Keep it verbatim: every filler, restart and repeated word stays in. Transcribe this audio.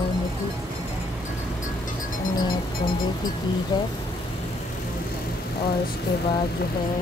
हमने कुंदे की की है और इसके बाद जो है।